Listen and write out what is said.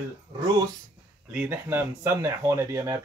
الروس اللي نحن بنصنع هون بأمريكا.